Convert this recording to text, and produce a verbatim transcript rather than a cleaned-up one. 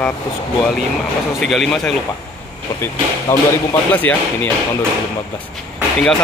seratus dua puluh lima apa seratus tiga puluh lima saya lupa. Seperti itu. Tahun dua ribu empat belas ya, ini ya, tahun dua ribu empat belas. Tinggal